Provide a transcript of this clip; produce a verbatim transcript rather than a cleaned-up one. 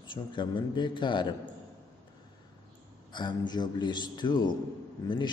چونکە من بێکارم. I'm jobless too. منیش.